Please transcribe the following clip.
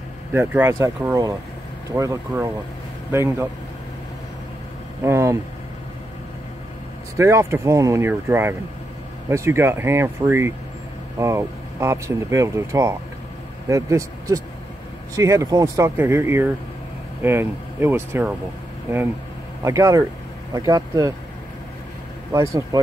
That drives that Corolla, Toyota Corolla, banged up. Stay off the phone when you're driving, unless you got hand-free option to be able to talk. She had the phone stuck to her ear, and it was terrible. And I got the license plate.